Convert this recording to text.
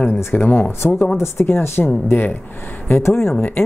るんですけども、そこがまた素敵なシーンで、というのもね、